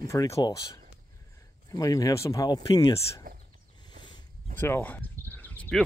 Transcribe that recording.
Pretty close. I might even have some jalapenos. So it's beautiful.